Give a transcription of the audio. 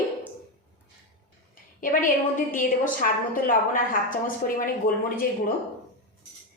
এবারে এর মধ্যে দিয়ে দেবো স্বাদ মতো লবণ আর হাফ চামচ পরিমাণে গোলমরিচের গুঁড়ো।